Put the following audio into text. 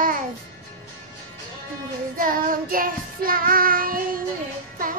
Don't just fly.